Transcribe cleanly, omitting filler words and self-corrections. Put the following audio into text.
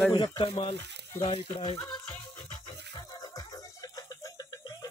बघू शकताय माल इकडं आहे, इकडं आहे.